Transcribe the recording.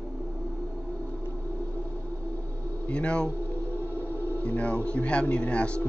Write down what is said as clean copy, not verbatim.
You know, you haven't even asked